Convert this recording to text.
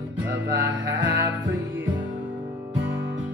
The love I have for you.